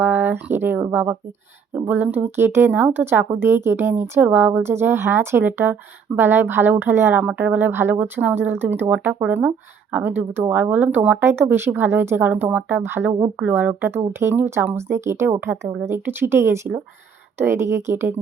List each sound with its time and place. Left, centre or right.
0.0 s speech: right
11.2 s speech: right
12.3 s speech: right